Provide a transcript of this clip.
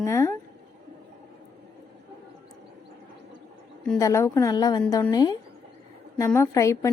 இந்த அளவுக்கு நல்லா வெந்தோடனே நம்ம ஃப்ரை பண்ணி.